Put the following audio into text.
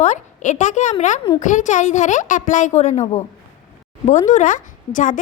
পর এটাকে আমরা মুখের চারিধারে অ্যাপ্লাই করে নেব। বন্ধুরা, যাদের